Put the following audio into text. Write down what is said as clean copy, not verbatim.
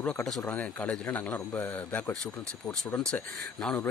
ரூபா கட்ட சொல்கிறாங்க என் காலேஜில். நாங்கள்லாம் ரொம்ப backward students, poor students. 400.